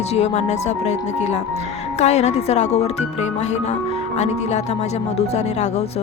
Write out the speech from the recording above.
जीवे मारण्याचा प्रयत्न केला. काय आहे ना, तिचं राघववरती प्रेम आहे ना, आणि तिला आता माझ्या मधूचं आणि राघवचं.